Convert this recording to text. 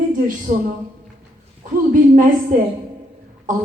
Nedir sonu? Kul bilmez de.